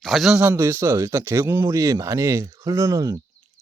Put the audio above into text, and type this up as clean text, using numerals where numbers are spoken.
낮은 산도 있어요. 일단 계곡물이 많이 흐르는.